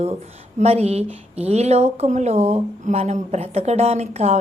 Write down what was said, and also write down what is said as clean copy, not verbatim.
మరి ఈ లోకంలో మనం బ్రతకడానికి.